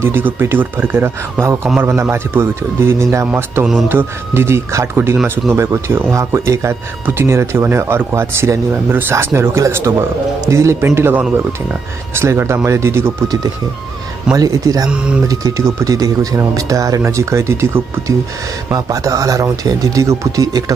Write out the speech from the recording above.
दिदीको पेटीकोट फर्केर उहाँको कम्मरभन्दा माथि पुगेको थियो। दिदी निन्द्रा मस्त हुनुहुन्थ्यो। दिदी खाटको डिलमा सुत्नुभएको थियो। उहाँको एक हात पुतिनेर थियो भने अर्को हात सिरानीमा। मेरो सास नै रोकेला जस्तो भयो। दिदीले पेन्टी लगाउनु भएको थिएन, जसले गर्दा मैले दिदीको पुती देखेँ। मैले यति राम्ररी केटीको पुती देखेको थिएन। म बिस्तारै नजिक गएँ। दिदीको पुतीमा पातला रौँ थिएँ। दिदीको पुती एकटक।